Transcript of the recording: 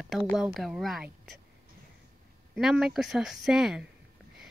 The logo right. Now Microsoft Sam.